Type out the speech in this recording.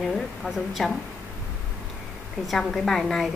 Nhớ có dấu chấm. Thì trong cái bài này.